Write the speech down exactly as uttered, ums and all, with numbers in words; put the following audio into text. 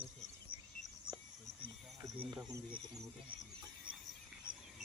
धुवून टाकून दिलं पूर्ण.